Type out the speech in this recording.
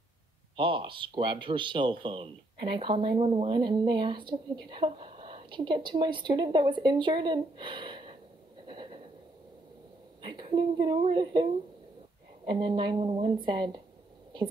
Haas grabbed her cell phone. And I called 911 and they asked if I could help. I could get to my student that was injured, and I couldn't get over to him. And then 911 said, he's